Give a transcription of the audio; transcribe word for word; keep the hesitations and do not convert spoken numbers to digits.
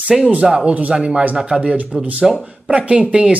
Sem usar outros animais na cadeia de produção. Para quem tem